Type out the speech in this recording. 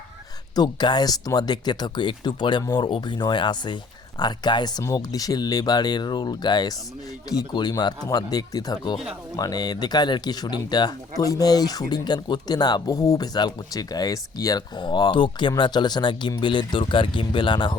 তো গাইস, তোমা দেখতে থাকো, একটু পরে মোর অভিনয় আছে। আর গাইস, মোক দিছে লেবারের রোল। গাইস, কি করিম আর, তোমা দেখতে থাকো, মানে দেখাইল আর কি শুটিংটা। তো ইমা এই শুটিং খান করতে না বহু ভেজাল করছে গাইস, কি আর কম। তো ক্যামেরা চলেছে না, গিম্বেলের দরকার, গিম্বেল আনা।